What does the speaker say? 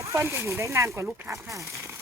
เปิ้ลจะอยู่ได้นานกว่าลูกพลับค่ะ